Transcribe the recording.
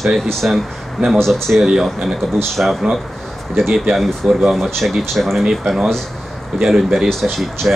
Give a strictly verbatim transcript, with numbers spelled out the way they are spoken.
Hiszen nem az a célja ennek a buszsávnak, hogy a gépjárműforgalmat segítse, hanem éppen az, hogy előnyben részesítse.